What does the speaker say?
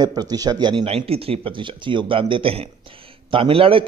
प्रतिशत यानी 93% योगदान देते हैं। तमिलनाडु।